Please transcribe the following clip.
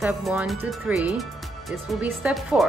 Step 1 to 3. This will be step 4.